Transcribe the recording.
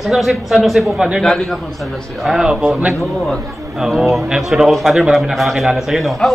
San Jose po, Father. Galing akong San Jose. Ah, opo. Sa Manot. Oo. Eh, sure ako, Father, marami nakakakilala sa'yo, no? Ah,